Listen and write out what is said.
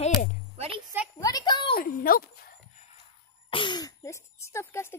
Head. Ready, set, ready, go! Nope. This stuff got to